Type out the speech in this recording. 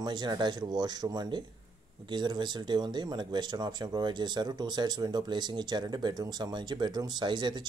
సంబంధించిన attached washroom అండి. Geyser facility ఉంది. మనకు western option provide చేశారు. Two sides window placing ఇచ్చారండి బెడ్రూమ్కి సంబంధించి. బెడ్రూమ్ సైజ్ అయితే